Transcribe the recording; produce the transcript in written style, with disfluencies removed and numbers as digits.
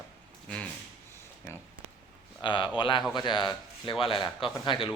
อย่าง โอล่าเขาก็จะเรียกว่าอะไรล่ะ ก็ค่อนข้างจะรู้